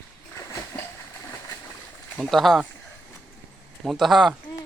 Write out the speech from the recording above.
মুনতাহা, মুনতাহা।